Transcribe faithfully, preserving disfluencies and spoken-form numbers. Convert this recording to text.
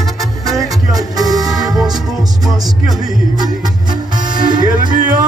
De que ayer fuimos dos más que amigos y que el viaje.